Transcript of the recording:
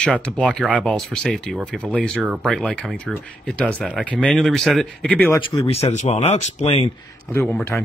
Shut to block your eyeballs for safety, or if you have a laser or bright light coming through, it does that. I can manually reset it. It can be electrically reset as well. And I'll explain, I'll do it one more time.